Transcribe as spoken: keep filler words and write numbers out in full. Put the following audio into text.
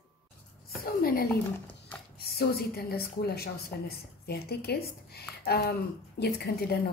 So, meine Lieben, so sieht dann das Gulasch aus, wenn es fertig ist. Ähm, jetzt könnt ihr dann noch